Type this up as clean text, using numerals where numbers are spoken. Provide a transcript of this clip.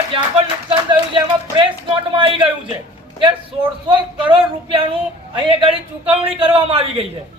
જ્યાં પણ નુકસાન થયું છે એમાં પ્રેસ નોટમાં આવી ગયું છે કે 1600 કરોડ રૂપિયાનું અહીંયા આગળ ચૂકવણી કરવામાં આવી ગઈ છે.